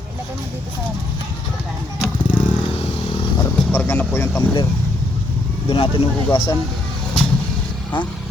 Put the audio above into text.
Ilagay mo dito sa Para po, karga na po yung tumbler. Doon natin huhugasan. Ha?